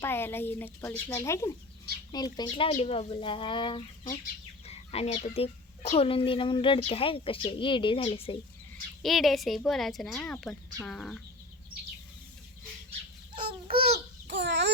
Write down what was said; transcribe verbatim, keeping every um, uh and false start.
पायाला ही नेल पॉलिश लावली आहे की नाही, नेल पेंट लावली बाबूला हं? आणि आता ते खोलून दिलं म्हणून रडते आहे का कसे येडे झाले सई, येडे सई बोलायचं ना आपण. हां.